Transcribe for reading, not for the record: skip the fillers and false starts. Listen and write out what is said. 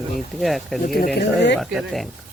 నీట్గా కడిగాడండి water tank.